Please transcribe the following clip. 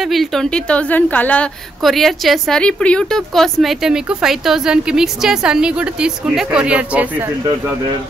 వీళ్ళు 20,000 అలా కొరియర్ చేస్తారు. ఇప్పుడు యూట్యూబ్ కోసం అయితే మీకు 5,000 కి మిక్స్ చేసి అన్ని కూడా తీసుకుంటే కొరియర్ చేస్తారు. Filters are there.